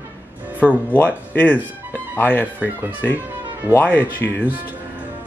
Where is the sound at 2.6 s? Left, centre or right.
Right.